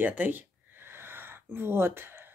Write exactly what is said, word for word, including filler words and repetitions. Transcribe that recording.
Вот.